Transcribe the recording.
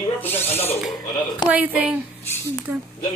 Play thing.